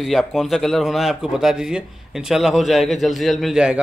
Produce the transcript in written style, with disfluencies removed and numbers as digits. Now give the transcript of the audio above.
आप कौन सा कलर होना है आपको बता दीजिए, इंशाल्लाह हो जाएगा, जल्द से जल्द मिल जाएगा।